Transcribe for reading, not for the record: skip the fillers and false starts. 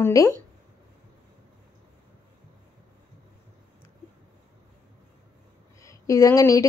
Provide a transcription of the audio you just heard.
ఈ విధంగా నీట్గా.